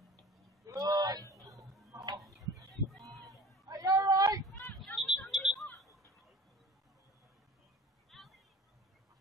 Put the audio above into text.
Hey, you all right?